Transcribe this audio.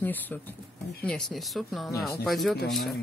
Снесут. Не, снесут, но она упадет и все.